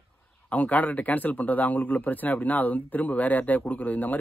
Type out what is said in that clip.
அவங்க கான்ட்ராக்டை கேன்சல் பண்ணுறது, அவங்களுக்குள்ள பிரச்சனை அப்படின்னா அதை வந்து திரும்ப வேறு யார்ட்டையா கொடுக்குறது, இந்த மாதிரி.